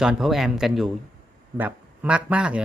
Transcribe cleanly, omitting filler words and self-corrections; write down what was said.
จร power amp กันอยู่ แบบมากๆอยู่